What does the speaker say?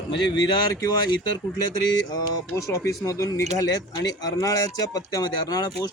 म्हणजे विरार किंवा इतर कुठल्या तरी पोस्ट ऑफिसमधून निघालेत आणि अर्नाळ्याच्या पत्त्यामध्ये, अर्नाळा पोस्ट.